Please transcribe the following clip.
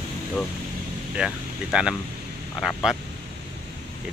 Tuh ya, ditanam rapat.